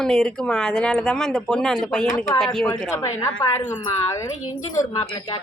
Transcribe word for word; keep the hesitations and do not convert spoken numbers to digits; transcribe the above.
ஒன்று இருக்குமா, அதனால தாம்மா அந்த பொண்ணு அந்த பையனுக்கு கட்டி வைக்கிறோம். படிச்ச பையனா பாருங்கம்மா. வெறும் இன்ஜினியர் மாப்பிள்ளை.